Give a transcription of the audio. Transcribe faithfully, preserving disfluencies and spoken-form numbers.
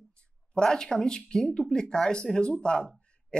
Praticamente quintuplicar esse resultado.